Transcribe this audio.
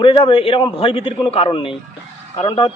পড়ে যাবে এরকম ভয়ভীতির কোনো কারণ নেই। কারণটা।